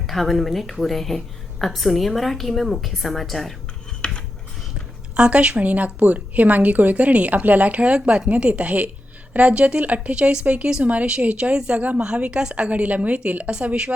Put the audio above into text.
58 minute हो रहे हैं। अब सुनिए मराठी में मुख्य समाचार। आकाशवाणी नागपूर. हेमांगी कुलकर्णी आपल्याला ठळक बातम्या देत आहे. राज्यातील 48 पैकी सुमारे 46 जागा महाविकास आघाडीला मिळतील असा विश्वास.